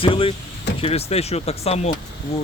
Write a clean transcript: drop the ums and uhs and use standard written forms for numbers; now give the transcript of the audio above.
Сили через те, що так само.